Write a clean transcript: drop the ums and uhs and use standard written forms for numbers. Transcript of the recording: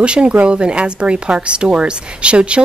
Ocean Grove and Asbury Park stores showed children.